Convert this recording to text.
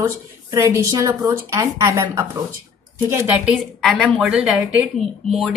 Traditional approach and MM approach. ठीक है, that is MM model, that is.